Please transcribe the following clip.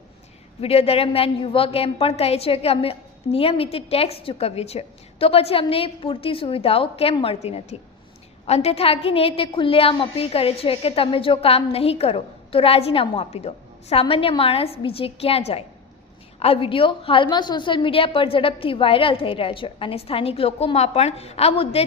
Video દરમિયાન યુવક એમ પણ કહે છે કે અમે નિયમિત ટેક્સ ચૂકવીએ છીએ, તો પછી અમને પૂરતી સુવિધાઓ કેમ મળતી નથી? અંતે થાકીને તે ખુલ્લેઆમ અપીલ કરે છે કે તમે જો કામ નહીં કરો તો રાજીનામું આપી દો, સામાન્ય માણસ બીજે ક્યાં જાય? આ વિડીયો હાલમાં સોશિયલ મીડિયા પર ઝડપથી વાયરલ થઈ રહ્યો છે અને સ્થાનિક લોકોમાં પણ આ મુદ્દે